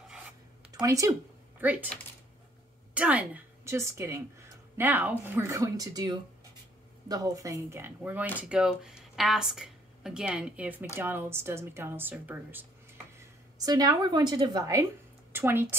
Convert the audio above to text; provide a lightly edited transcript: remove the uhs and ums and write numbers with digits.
22. Great. Done. Just kidding. Now we're going to do the whole thing again. We're going to go ask again if McDonald's does McDonald's serve burgers. So now we're going to divide 22.